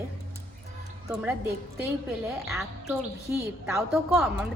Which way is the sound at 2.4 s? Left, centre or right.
Centre.